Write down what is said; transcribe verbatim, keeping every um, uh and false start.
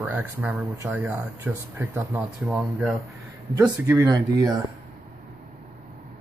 X memory, which I uh, just picked up not too long ago. And just to give you an idea,